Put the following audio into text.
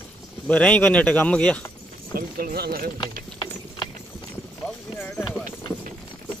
बरे ही कोनी अठे गाम गया।